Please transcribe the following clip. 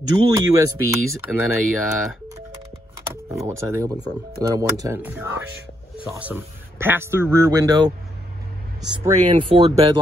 Dual USBs, and then a, I don't know what side they open from, and then a 110. Gosh, it's awesome. Pass through rear window, spray in Ford bed.